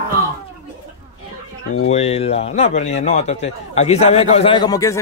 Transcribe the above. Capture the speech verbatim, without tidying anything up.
Huela. No, pero ni se nota usted. Aquí sabe, sabe cómo que se